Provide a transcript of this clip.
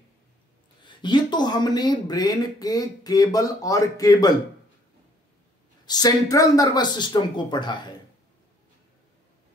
ये तो हमने ब्रेन के केबल और cable central nervous system को पढ़ा है।